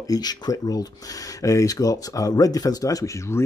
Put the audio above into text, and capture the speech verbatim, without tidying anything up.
Each crit rolled. Uh, he's got uh, red defense dice, which is really